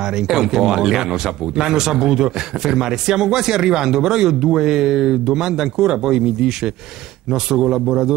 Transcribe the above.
In qualche modo. Le hanno saputo L'hanno saputo fermare. Stiamo quasi arrivando, però io ho due domande ancora, poi mi dice il nostro collaboratore.